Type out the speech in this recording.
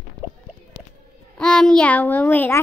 Yeah, well, wait, I